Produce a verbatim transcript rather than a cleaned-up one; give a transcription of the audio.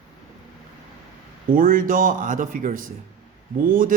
All the other figures, 모든.